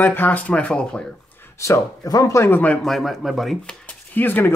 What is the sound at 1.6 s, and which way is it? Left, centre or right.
Speech, left.